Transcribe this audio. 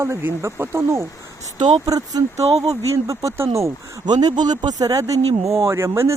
Він би потонув. Стопроцентово він би потонув. Вони були посередині моря. Ми не